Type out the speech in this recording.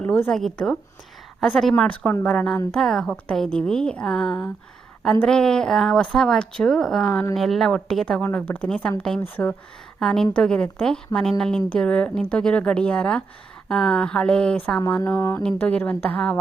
ಲೂಸಾಗಿತ್ತು, ಅದು ಸರಿ ಮಾಡಿಸ್ಕೊಂಡು ಬರೋಣ ಅಂತ ಹೋಗ್ತಾಯಿದ್ದೀವಿ. ಅಂದರೆ ಹೊಸ ವಾಚು ನಾನೆಲ್ಲ ಒಟ್ಟಿಗೆ ತೊಗೊಂಡೋಗ್ಬಿಡ್ತೀನಿ. ಸಮ್ಟೈಮ್ಸು ನಿಂತೋಗಿರುತ್ತೆ, ಮನೆಯಲ್ಲಿ ನಿಂತೋಗಿರೋ ಗಡಿಯಾರ, ಹಳೆ ಸಾಮಾನು, ನಿಂತೋಗಿರುವಂತಹ.